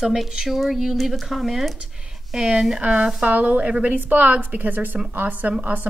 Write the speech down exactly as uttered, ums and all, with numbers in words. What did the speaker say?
So make sure you leave a comment and uh, follow everybody's blogs, because there's some awesome, awesome